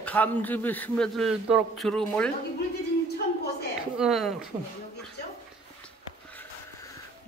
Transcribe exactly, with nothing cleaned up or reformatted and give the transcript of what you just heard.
감즙이 스며들도록 주름을 여기 물들인 천 보세요. 어. 여기 있죠?